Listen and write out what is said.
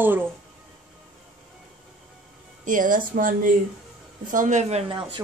Total. Yeah, that's my new, if I'm ever an announcer.